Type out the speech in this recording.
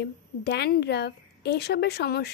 Dandruff এইসবের সমস্যা।